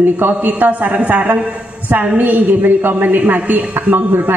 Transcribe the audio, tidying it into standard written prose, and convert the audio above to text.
Menika kita sareng-sareng sami inggih menika menikmati, menghormati.